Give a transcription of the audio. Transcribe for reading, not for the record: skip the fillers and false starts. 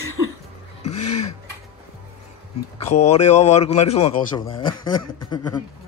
これは悪くなりそうな顔してるね。